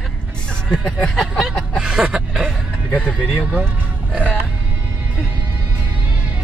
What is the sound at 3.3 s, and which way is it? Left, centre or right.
Music, right.